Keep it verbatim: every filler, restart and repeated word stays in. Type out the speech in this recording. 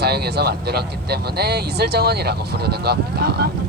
사용해서 만들었기 때문에 이슬정원이라고 부르는 겁니다.